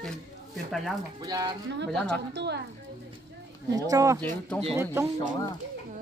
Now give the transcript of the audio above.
เป็นตายานเหรอ บ่ยานเหรอ Cho. Trống.